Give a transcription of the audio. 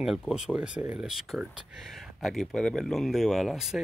El coso ese, el skirt. Aquí puedes ver dónde va la